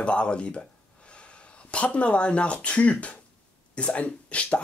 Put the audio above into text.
Wahrer Liebe. Partnerwahl nach Typ ist ein